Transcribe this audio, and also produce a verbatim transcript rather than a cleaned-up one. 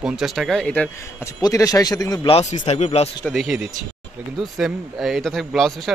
পঞ্চাশ টাকা। এটার আচ্ছা প্রতিটা শাড়ির সাথে কিন্তু ব্লাউজ পিস থাকবে, ব্লাউজ পিসটা দেখিয়ে দিচ্ছি। এটা কিন্তু সেম, এটা থাকবে ব্লাউজ পিস।